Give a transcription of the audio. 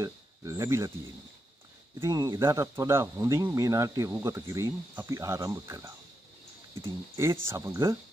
ලැබිලා තියෙන්නේ. ඉතින් එදාටත් වඩා හොඳින් මේ නාට්‍ය රූගත කිරීම අපි ආරම්භ කළා. ඉතින් ඒත් සමග.